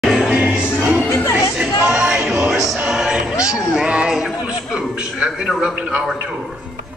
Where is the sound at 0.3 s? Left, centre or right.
Right.